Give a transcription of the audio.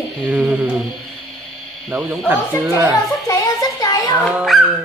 Ừ. Nấu giống thật chưa? Sắp cháy rồi, sắp cháy rồi, sắp cháy rồi.